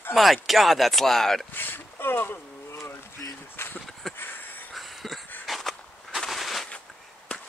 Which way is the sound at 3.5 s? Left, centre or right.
Left.